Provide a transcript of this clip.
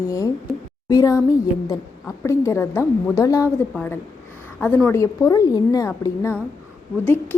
அபிராமி எந்தன் அப்படிங்கிறது தான் முதலாவது பாடல். அதனுடைய பொருள் என்ன அப்படின்னா, ஒதுக்கி.